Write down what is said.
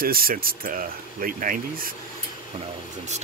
Since the late 90s when I was installed.